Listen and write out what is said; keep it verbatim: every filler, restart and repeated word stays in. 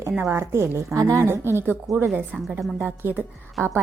എന്ന വാർത്തയല്ലേ? അതാണ് എനിക്ക് കൂടുതൽ സങ്കടമുണ്ടാക്കിയത്. ആ.